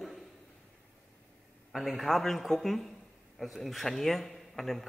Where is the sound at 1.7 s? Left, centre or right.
Centre.